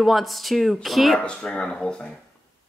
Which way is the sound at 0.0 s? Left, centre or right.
Centre.